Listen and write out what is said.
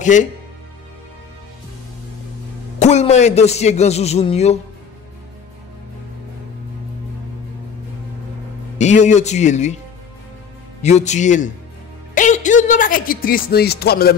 Ok? Kou l manyen dosye gran zouzoun yo, yo tiye l wi. Yo tiye l. E youn nan bagay ki tris nan istwa, medam.